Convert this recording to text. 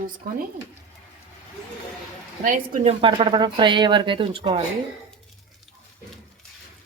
చూసుకొని రైస్ కొంచెం పడపడపడ ఫ్రై అయ్యే వరకు అయితే ఉంచుకోవాలి.